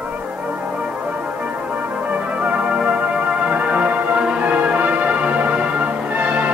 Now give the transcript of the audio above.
(no speech)